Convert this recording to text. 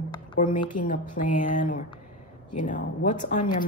Or making a plan, or, you know, what's on your